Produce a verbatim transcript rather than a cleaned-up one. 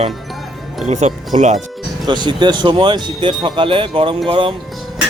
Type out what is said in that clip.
এগুলো সব খোলা আছে। তো শীতের সময়, শীতের সকালে গরম গরম।